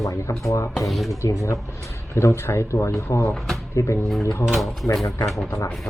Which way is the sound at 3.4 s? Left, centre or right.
Centre.